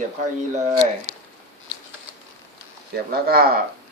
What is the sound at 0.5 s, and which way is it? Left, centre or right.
Speech, right.